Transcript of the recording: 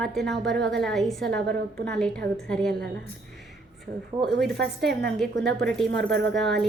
ಮತ್ತು ನಾವು ಬರುವಾಗೆಲ್ಲ, ಈ ಸಲ ಬರುವಾಗ ಪುನಃ ಲೇಟ್ ಆಗೋದು ಸರಿಯಲ್ಲಲ್ಲ. ಸೊ ಇದು ಫಸ್ಟ್ ಟೈಮ್ ನಮಗೆ ಕುಂದಾಪುರ ಟೀಮ್ ಅವ್ರು ಬರುವಾಗ.